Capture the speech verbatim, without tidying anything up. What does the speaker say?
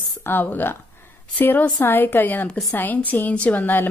ആവുക. സീറോസ് ആയി കഴിഞ്ഞാൽ നമുക്ക് സൈൻ ചേഞ്ച് വന്നാലും.